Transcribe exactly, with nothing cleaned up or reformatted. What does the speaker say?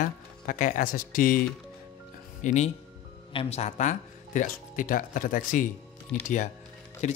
Pakai S S D ini M SATA tidak tidak terdeteksi. Ini dia. Jadi